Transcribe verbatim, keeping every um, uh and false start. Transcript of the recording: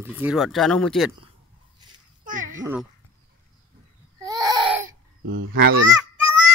គីរត់ចានោះមួយទៀតនោះហៅវា។